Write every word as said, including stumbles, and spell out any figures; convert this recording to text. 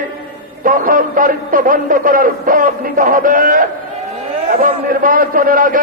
দখলদারিত্ব বন্ধ করার উদ্যোগ নিতে হবে এবং নির্বাচনের আগে।